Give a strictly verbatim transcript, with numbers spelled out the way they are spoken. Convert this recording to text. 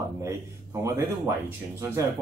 紋理同我哋啲遺傳信息嘅。